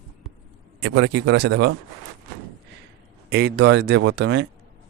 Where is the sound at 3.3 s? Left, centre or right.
Right.